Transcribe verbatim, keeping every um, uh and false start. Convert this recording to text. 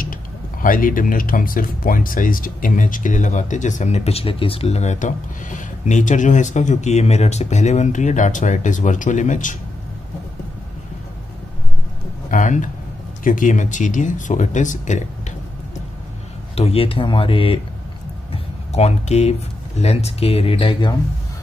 Highly diminished हम सिर्फ point sized image के लिए लगाते हैं, जैसे हमने पिछले केस के लिए लगाया था। नेचर जो है इसका, क्योंकि ये मिरर से पहले बन रही है, that's why it is virtual image, and क्योंकि इमेज सीधी है so it is erect. तो ये थे हमारे कॉन्केव लेंस के रे डायग्राम।